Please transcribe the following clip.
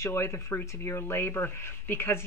Enjoy the fruits of your labor, because